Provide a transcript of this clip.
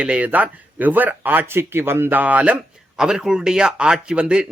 நிலையில்தான் எவர் ஆட்சிக்கு வந்தாலும் அவர்களுடைய ஆட்சி வந்து